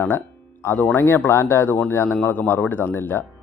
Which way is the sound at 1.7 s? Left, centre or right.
Left.